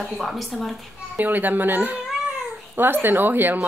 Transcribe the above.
Kuvaamista varten. Oli tämmönen lasten ohjelma.